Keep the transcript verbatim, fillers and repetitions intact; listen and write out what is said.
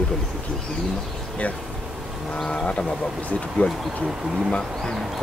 Wetu walipitia ukulima Yeah. na hata mababu zetu pia walipitia ukulima. Mm.